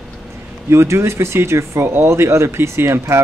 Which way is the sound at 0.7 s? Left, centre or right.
Right.